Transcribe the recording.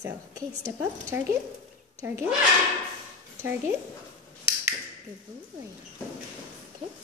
So, okay, step up, target, target, target. Good boy. Okay.